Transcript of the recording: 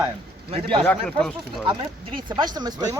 Ми Ребята, Як не перешкоджаємо? просто а ми, дивіться, бачите, ми стоїмо.